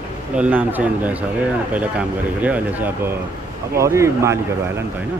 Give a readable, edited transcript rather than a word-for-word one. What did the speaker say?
ल नाम चेन्ज भएछ अरे, पहिला काम गरेको अरे, अहिले चाहिँ अब अरू मालिकहरू आएला नि त होइन।